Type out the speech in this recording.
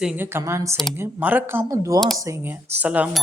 செய்யுங்க, கமெண்ட் செய்யுங்க, மறக்காமல் துவா செய்யுங்க. அஸ்ஸலாமு.